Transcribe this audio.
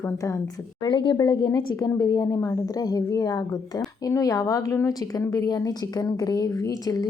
ಅಂತ ಅನಿಸುತ್ತೆ. ಬೆಳಗ್ಗೆ ಬೆಳಗ್ಗೆನೆ ಚಿಕನ್ ಬಿರಿಯಾನಿ ಮಾಡಿದ್ರೆ ಹೆವಿ ಆಗುತ್ತೆ. ಇನ್ನು ಯಾವಾಗ್ಲೂ chicken biryani, chicken gravy, chilli.